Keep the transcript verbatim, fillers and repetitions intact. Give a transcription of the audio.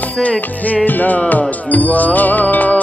से खेला जुआ।